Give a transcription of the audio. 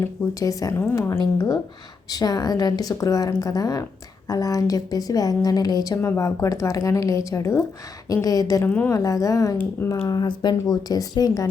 పూజ చేశాను మార్నింగ్. అంటే శుక్రవారం కదా అలా అని చెప్పేసి వేగంగానే లేచాను. మా బాబు కూడా త్వరగానే లేచాడు. ఇంకా ఇద్దరము అలాగా మా హస్బెండ్ పూజ చేస్తే ఇంకా.